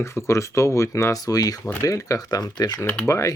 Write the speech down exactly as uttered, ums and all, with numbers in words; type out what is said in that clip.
Використовують на своїх модельках, там теж у них баги.